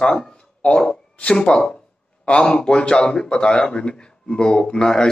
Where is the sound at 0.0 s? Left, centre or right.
Centre.